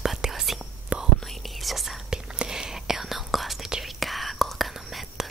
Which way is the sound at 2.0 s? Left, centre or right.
Centre.